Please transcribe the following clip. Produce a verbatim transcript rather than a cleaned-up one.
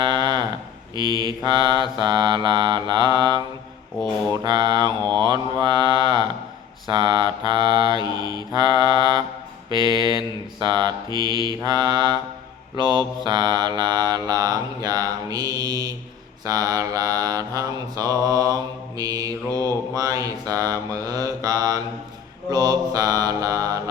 ทีฆาสระหลัง อุทาหรณ์ว่า สัทธาอิทาเป็นสัทธิทา ลบสระหลังอย่างนี้สระทั้งสองมีรูปไม่เสมอกัน ลบสระ